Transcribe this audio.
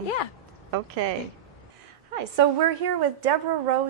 Yeah. Okay. Hi, so we're here with Deborah Rowe